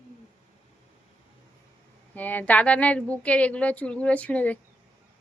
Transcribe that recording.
হ্যাঁ, দাদানের বুকের এগুলো চুলগুলো ছিঁড়ে দে।